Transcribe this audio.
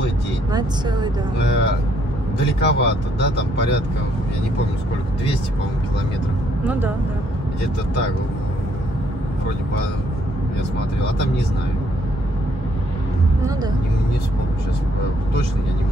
День. На целый, да. Далековато, да, там порядка, я не помню сколько, 200, по-моему, километров. Ну да. Где-то так, вроде бы я смотрел, а там не знаю. Ну да. Не вспомню сейчас точно, я не